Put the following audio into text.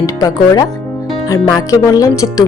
পাকোড়া। আর মাকে বললাম যে তুমি